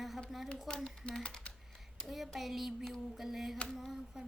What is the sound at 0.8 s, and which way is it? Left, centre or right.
Speech, centre.